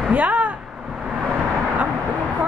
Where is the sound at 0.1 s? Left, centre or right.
Right.